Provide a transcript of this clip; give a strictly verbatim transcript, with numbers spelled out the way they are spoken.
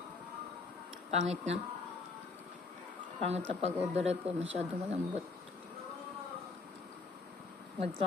Pangit na. Pangit na pag overripe po, masyado malambot. Mag